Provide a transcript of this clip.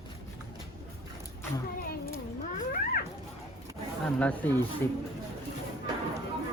อันละ 40